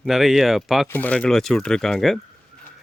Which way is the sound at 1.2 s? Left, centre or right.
Centre.